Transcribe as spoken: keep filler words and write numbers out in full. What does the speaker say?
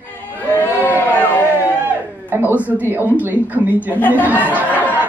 I'm also the only comedian.